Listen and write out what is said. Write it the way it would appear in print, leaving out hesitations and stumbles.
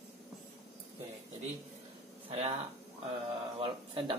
Oke, jadi saya tidak.